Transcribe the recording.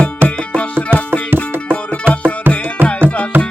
দিবস রাতি মোর বাসরে নাই বাসি।